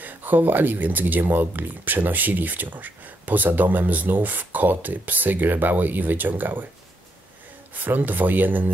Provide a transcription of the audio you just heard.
Chowali więc gdzie mogli, przenosili wciąż. Poza domem znów koty, psy grzebały i wyciągały. Front wojenny.